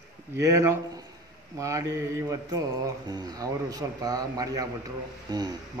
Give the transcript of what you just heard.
ಏನೋ ಮಾಡಿ ಇವತ್ತು ಅವರು ಸ್ವಲ್ಪ ಮರೆಯಾಗ್ಬಿಟ್ರು.